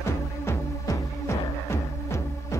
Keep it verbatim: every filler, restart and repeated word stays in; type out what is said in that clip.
(no speech)